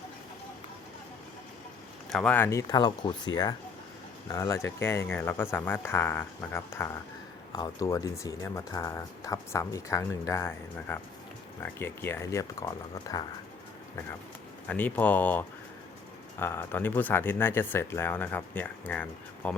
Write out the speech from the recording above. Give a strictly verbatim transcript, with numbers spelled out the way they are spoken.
ถามว่าอันนี้ถ้าเราขูดเสีย นะเราจะแก้ยังไงเราก็สามารถทานะครับทาเอาตัวดินสีเนี่ยมาทาทับซ้ำอีกครั้งหนึ่งได้นะครับ นะเกลี่ยเกลี่ยให้เรียบไปก่อนแล้วก็ทา นะครับ อันนี้พอ อตอนนี้ผู้สาธิตน่าจะเสร็จแล้วนะครับเนี่ยงานพอ